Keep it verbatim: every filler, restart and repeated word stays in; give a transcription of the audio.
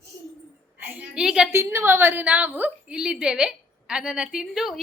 ಈಗ ತಿನ್ನುವವರು ನಾವು ಇಲ್ಲಿದ್ದೇವೆ. ಅದನ್ನ ತಿಂದು.